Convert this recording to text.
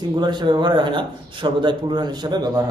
Singular হিসেবে ব্যবহার হয় না, সর্বদাই প্লুরাল হিসেবে ব্যবহার হয়।